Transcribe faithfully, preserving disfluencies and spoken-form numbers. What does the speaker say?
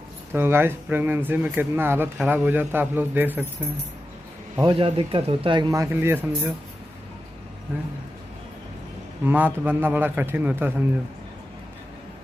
तो guys pregnancy में कितना हालत ख़राब हो जाता है आप लोग देख सकते हैं। बहुत ज़्यादा दिक्कत होता है एक माँ के लिए, समझो। माँ तो बनना बड़ा कठिन होता है समझो।